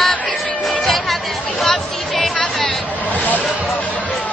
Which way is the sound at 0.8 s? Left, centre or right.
Centre.